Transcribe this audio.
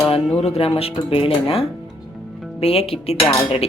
100 ಗ್ರಾಮಷ್ಟು ಬೇಳೆನ ಬೇಯಕ್ಕಿಟ್ಟಿದ್ದೆ ಆಲ್ರೆಡಿ.